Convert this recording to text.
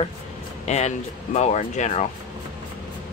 and mower in general.